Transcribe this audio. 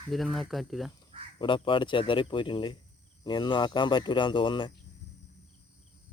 ഇതിലൊന്നും ആക്കാൻ പറ്റില്ല. ഇവിടെ പാട് ചെതറിപ്പോയിട്ടുണ്ട്. ഇനിയൊന്നും ആക്കാൻ പറ്റൂലെന്ന് തോന്നുന്നത്.